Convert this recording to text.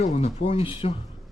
Воно повністю.